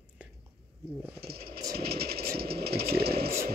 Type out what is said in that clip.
2, 2 again.